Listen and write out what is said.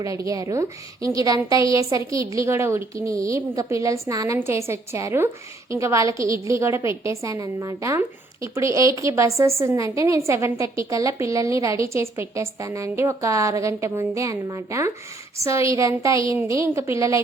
అడిగారు. ఇంక ఇదంతా అయ్యేసరికి ఇడ్లీ కూడా ఉడికినాయి. ఇంకా పిల్లలు స్నానం చేసి వచ్చారు. ఇంకా వాళ్ళకి ఇడ్లీ కూడా పెట్టేశాను అనమాట. ఇప్పుడు 8కి బస్సు వస్తుందంటే నేను 7:30 కల్లా పిల్లల్ని రెడీ చేసి పెట్టేస్తానండి, ఒక అరగంట ముందే అనమాట. సో ఇదంతా అయ్యింది. ఇంకా పిల్లలు.